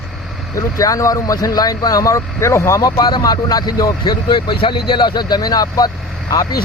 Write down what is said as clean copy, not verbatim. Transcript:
પેલું ચેનવાળું મશીન લાવીને પણ અમારો પેલો હોમો પારે માટું નાખી દો. ખેડૂતોએ પૈસા લીધેલા છે, જમીન આપવા આપી.